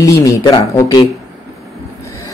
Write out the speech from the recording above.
Millimetre ആണ്. Okay.